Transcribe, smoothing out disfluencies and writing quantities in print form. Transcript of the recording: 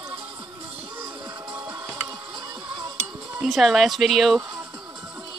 This is our last video.